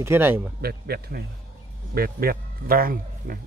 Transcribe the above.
Thế này mà. Bẹt bẹt thế này. Bẹt bẹt vàng này.